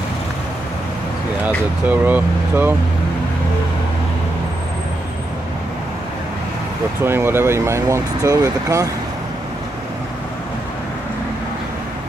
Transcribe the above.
See, it has a tow for towing whatever you might want to tow with the car.